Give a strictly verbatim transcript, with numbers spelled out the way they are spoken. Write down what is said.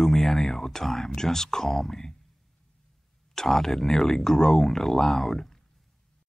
Me any old time, just call me. Todd had nearly groaned aloud.